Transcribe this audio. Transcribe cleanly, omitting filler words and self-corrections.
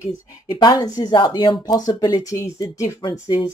It balances out the impossibilities, the differences.